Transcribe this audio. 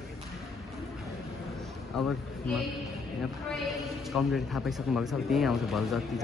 अब म यहाँ कमेन्ट्री थाहा पाइसक्नु भएको छ, अब त्यहीँ आउँछ बल जति।